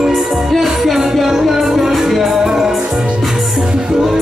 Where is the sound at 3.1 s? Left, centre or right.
Centre.